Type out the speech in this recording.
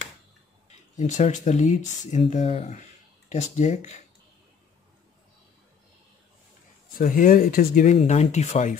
Insert the leads in the test jack. So here it is giving 95.